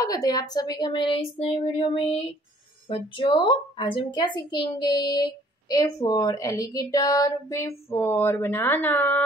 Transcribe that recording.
स्वागत है आप सभी का मेरे इस नए वीडियो में। बच्चों, आज हम क्या सीखेंगे? A for alligator, B for banana,